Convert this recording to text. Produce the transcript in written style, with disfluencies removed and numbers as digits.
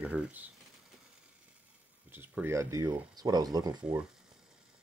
Megahertz, which is pretty ideal. That's what I was looking for.